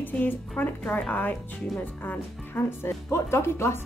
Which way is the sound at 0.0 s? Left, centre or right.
Left.